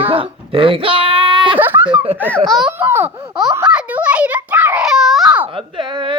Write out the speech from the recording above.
내가. 어머, 엄마 누가 이렇게 하래요? 안 돼.